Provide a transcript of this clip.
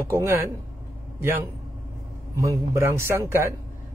Sokongan yang memberangsangkan.